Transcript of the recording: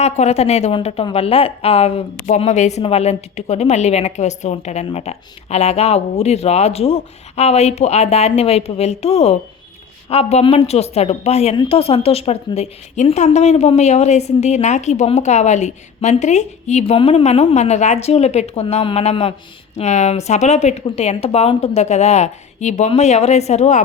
ఆ కొరత అనేది ఉండటం వల్ల ఆ బొమ్మ వేసిన వాళ్ళని తిట్టుకొని మళ్ళీ వెనక్కి వస్తూ ఉంటాడనమాట. అలాగా ఆ ఊరి రాజు ఆ వైపు ఆ దారిని వైపు వెళ్తూ ఆ బొమ్మను చూస్తాడు. ఎంతో సంతోషపడుతుంది. ఇంత అందమైన బొమ్మ ఎవరు వేసింది, నాకు ఈ బొమ్మ కావాలి మంత్రి, ఈ బొమ్మను మనం మన రాజ్యంలో పెట్టుకుందాం, మనం సభలో పెట్టుకుంటే ఎంత బాగుంటుందో కదా, ఈ బొమ్మ ఎవరు వేశారు, ఆ